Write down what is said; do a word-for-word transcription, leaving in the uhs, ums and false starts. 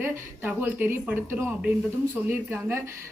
தகவல் தெரியப்படுத்துகிறோம் அப்படின்றதும் சொல்லியிருக்காங்க.